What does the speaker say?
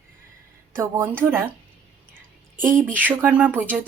তো বন্ধুরা, এই বিশ্বকর্মা পুজোর